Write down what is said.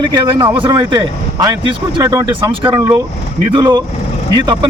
ఏదైనా అవసరమైతే ఆయన తీసుకొచ్చినటువంటి సంస్కరణలు, నిధులు ఈ తప్పని.